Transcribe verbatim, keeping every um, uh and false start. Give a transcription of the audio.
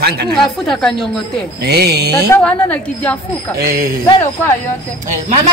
Afutaka niongo te. Eh. Tata wana na kidiafuka. Eh. Bele kwa yo te. Eh, mama.